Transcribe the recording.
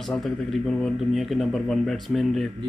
साल तक तकरीबन वो दुनिया के नंबर 1 बैट्समैन रहे।